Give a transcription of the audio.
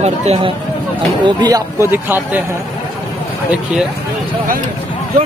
भरते हैं, हम वो भी आपको दिखाते हैं। देखिए।